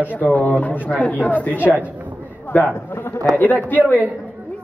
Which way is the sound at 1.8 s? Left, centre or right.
Right.